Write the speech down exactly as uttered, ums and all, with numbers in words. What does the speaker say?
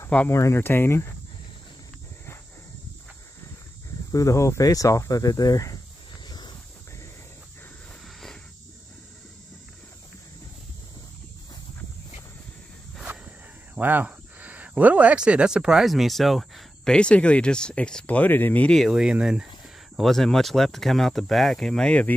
A lot more entertaining. Blew the whole face off of it there. Wow. A little exit, that surprised me. So basically it just exploded immediately, and then there wasn't much left to come out the back. It may have